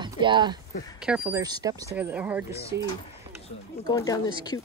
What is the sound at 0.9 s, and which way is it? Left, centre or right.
Speech, centre.